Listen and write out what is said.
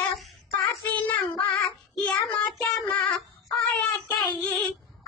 Kasi nanga ya motema oyakei.